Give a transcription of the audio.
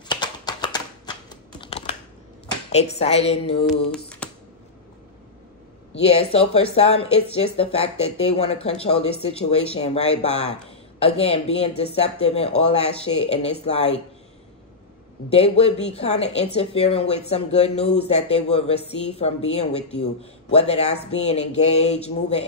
Exciting news. Yeah, so for some, it's just the fact that they want to control this situation, right? By, again, being deceptive and all that shit. And it's like they would be kind of interfering with some good news that they will receive from being with you. Whether that's being engaged, moving.